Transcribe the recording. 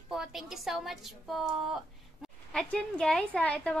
Po, thank you so much po. At yun guys, ito.